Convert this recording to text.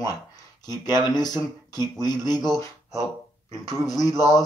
Keep Gavin Newsom, keep weed legal, help improve weed laws.